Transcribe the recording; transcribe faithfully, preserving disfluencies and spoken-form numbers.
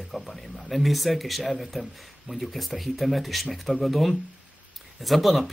Abban én már nem hiszek, és elvetem mondjuk ezt a hitemet, és megtagadom. Ez abban a